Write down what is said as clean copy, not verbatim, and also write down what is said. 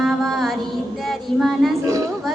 వారిద్దరి మనసు.